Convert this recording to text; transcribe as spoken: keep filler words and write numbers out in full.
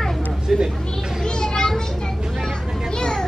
Sini.